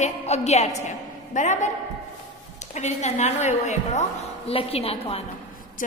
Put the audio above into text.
11 છે, બરાબર? આવી રીતના નાનો એવો એકડો લખી નાખવાનો.